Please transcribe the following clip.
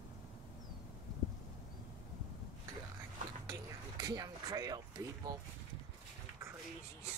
God damn chemtrail people. And crazy.